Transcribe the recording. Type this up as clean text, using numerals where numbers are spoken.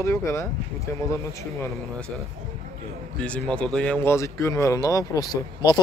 Yo'q ana. O'tgan bozordan tushirmadim bu narsani. Benzin motor degan UAZik ko'rmadim, ama просто. Motor.